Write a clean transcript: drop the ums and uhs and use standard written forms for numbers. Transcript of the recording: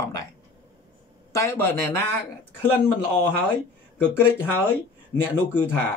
ដែរ។ តែបើអ្នកណាក្លិនមិនល្អហើយ ក៏ក្រិចហើយ អ្នកនោះគឺថា